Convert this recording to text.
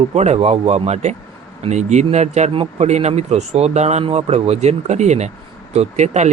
પડે વાવવા માટે. અને ગિરનાર 4 મગફળીના મિત્રો 100 દાણાનું આપણે વજન કરીએ ને તો 43.